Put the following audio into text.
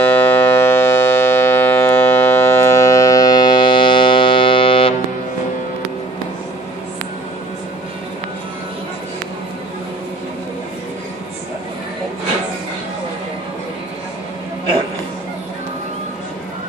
(no speech)